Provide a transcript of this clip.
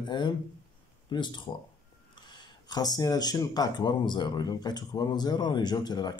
M plus 3. خاصني هادشي نلقاه كبر من zéro. الا لقيتو كبر من zéro راني جاوبت على.